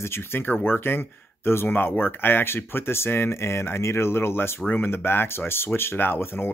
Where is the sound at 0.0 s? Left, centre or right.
Left.